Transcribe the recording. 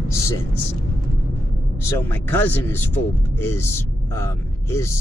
Since. So my cousin is his.